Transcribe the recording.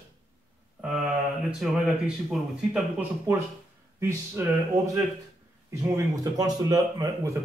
Let's say omega t is equal with theta, because of course this object is moving with a constant.